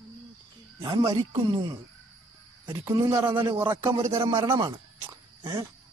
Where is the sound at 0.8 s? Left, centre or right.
Centre.